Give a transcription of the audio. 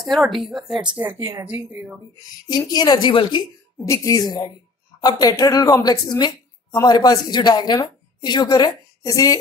Square और dz square की energy increase होगी, इनकी एनर्जी बल्कि डिक्रीज हो जाएगी। अब टेट्राहेड्रल कॉम्प्लेक्सेस में हमारे पास ये जो डायग्राम है ये शो कर रहे हैं, जैसे।